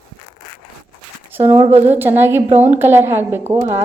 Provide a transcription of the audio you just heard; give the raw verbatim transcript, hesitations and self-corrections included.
So ನೋಡ್ಬೋದು, ಚೆನ್ನಾಗಿ brown colour ಹಾಕಬೇಕು.